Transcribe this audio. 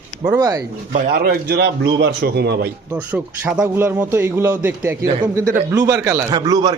বড় ভাই। ভাই, আরো এক জোড়া ব্লু বার সহুমা ভাই। দর্শক, সাদাগুলার মতো এগুলাও দেখতে একই রকম, কিন্তু এটা ব্লু বার কালার। হ্যাঁ, ব্লু বার।